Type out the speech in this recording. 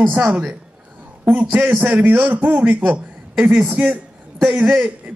Responsable, un che servidor público eficiente y de